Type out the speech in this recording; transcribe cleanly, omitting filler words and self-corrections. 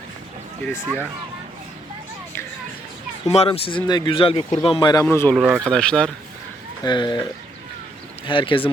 Biri siyah. Umarım sizin de güzel bir kurban bayramınız olur arkadaşlar. Herkesin